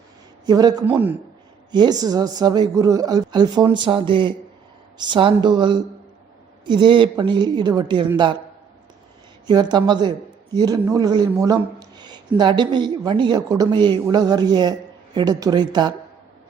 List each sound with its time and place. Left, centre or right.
0.4 s a man's voice: centre
9.5 s a man's voice: centre